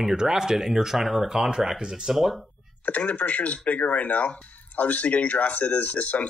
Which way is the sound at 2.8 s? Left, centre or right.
Left.